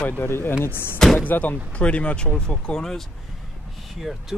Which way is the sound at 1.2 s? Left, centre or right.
Left.